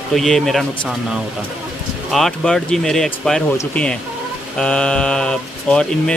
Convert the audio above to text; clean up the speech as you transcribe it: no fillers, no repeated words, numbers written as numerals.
तो ये मेरा नुकसान ना होता। 8 बर्ड जी मेरे एक्सपायर हो चुके हैं और इनमें।